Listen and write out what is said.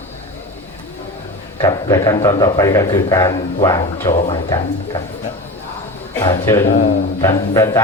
ครับและขั้นตอนต่อไปก็คือการวางจอไม้จันทร์ครับ เชิญท่านประธาน